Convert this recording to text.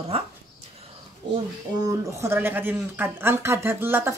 والخضره اللي غادي غنقاد هاد اللاطه.